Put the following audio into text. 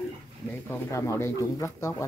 Để con ra màu đen chuẩn rất tốt.